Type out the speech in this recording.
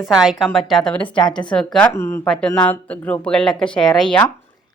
സഹായിക്കാൻ പറ്റാത്തവർ സ്റ്റാറ്റസ് വെക്കുക, പറ്റുന്ന ഗ്രൂപ്പുകളിലൊക്കെ ഷെയർ ചെയ്യുക.